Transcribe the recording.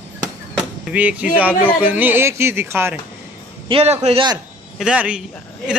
अभी एक चीज़ आप लोगों को नहीं, एक चीज़ दिखा रहे हैं, ये देखो इधर इधर इधर।